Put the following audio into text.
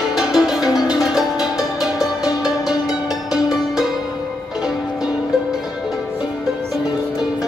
(no speech)